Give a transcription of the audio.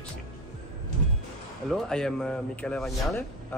Hello, I am Michele Vagnale.